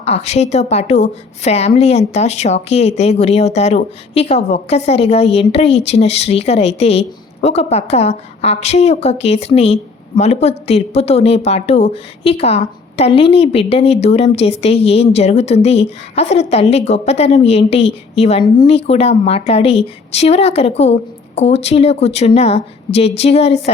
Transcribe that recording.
అక్షయ్తో పాటు ఫ్యామిలీ అంతా షాకీ అయితే గురి అవుతారు. ఇక ఒక్కసారిగా ఎంట్రీ ఇచ్చిన శ్రీకర్ అయితే ఒక పక్క అక్షయ్ యొక్క కేసుని మలుపు తిప్పుతూనే పాటు ఇక తల్లిని బిడ్డని దూరం చేస్తే ఏం జరుగుతుంది, అసలు తల్లి గొప్పతనం ఏంటి, ఇవన్నీ కూడా మాట్లాడి చివరాఖరకు కుర్చీలో కూర్చున్న జడ్జి గారి.